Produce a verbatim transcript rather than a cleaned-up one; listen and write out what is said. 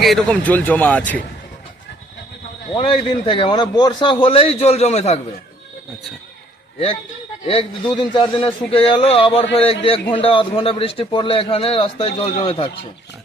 এরকম জল জমা আছে? অনেক দিন থেকে, মানে বর্ষা হলেই জল জমে থাকবে। আচ্ছা। এক এক দুদিন চার দিনে শুকে গেল, আবার ফের এক এক ঘন্টা আধ ঘন্টা বৃষ্টি পড়লে এখানে রাস্তায় জল জমে থাকছে।